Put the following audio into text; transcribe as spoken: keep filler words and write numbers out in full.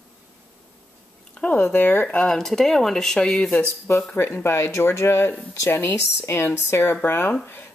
Hello there. Um, today I wanted to show you this book written by Georgia Jenness and Sarah Brown.